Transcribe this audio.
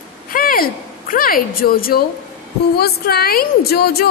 Help! Cried Jojo. Who was crying? Jojo.